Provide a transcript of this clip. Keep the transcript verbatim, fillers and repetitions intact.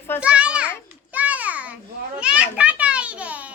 না কাটাই রে।